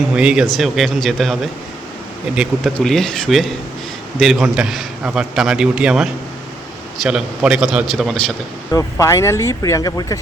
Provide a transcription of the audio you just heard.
হয়েই গেছে, ওকে এখন যেতে হবে। ঢেকুরটা তুলিয়ে শুয়ে 1.5 ঘন্টা আবার টানা ডিউটি আমার। চলো পরে কথা হচ্ছে তোমাদের সাথে। তো ফাইনালি প্রিয়াঙ্কা পরীক্ষা।